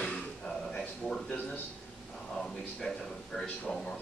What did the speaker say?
Export business. We expect to have a very strong